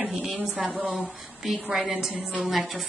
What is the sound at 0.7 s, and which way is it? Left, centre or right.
Speech, right.